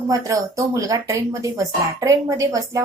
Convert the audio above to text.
मात्र तो मुलगा ट्रेनमध्ये बसला. ट्रेनमध्ये बसल्यावर.